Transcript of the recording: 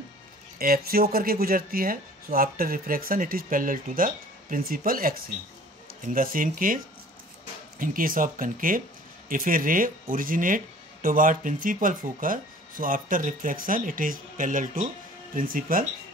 F से होकर के गुजरती है, so after refraction it is parallel to the principal axis. In the same case, in case of concave, if a ray originate toward principal focus, so after refraction it is parallel to principal.